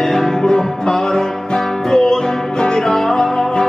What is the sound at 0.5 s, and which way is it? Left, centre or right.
Music, left.